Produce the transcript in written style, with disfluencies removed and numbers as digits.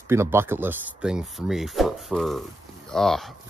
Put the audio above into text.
Been a bucket list thing for me for